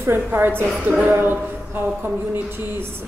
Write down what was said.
Different parts of the world, how communities